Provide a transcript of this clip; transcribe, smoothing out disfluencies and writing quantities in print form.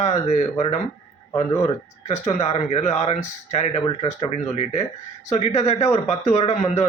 வருடம் வந்து ஒரு ட்ரஸ்ட் வந்து ஆரம்பிக்கிறது, Lawrence charitable trust அப்படின்னு சொல்லிட்டு. ஸோ கிட்டத்தட்ட ஒரு 10 வருடம் வந்து.